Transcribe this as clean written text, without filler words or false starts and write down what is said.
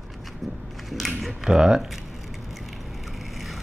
But.